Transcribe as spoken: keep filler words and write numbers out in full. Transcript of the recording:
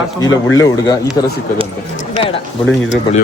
ಇಲ್ಲ ಒಳ್ಳೆ ಹುಡುಗ ಈ ತರ ಸಿಕ್ಕದಂತೆ. ಬೇಡ. ಬಳಿ ಇದ್ರೆ ಬಳಿ.